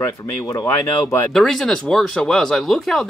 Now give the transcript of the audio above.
right for me. What do I know? But the reason this works so well is, like, look how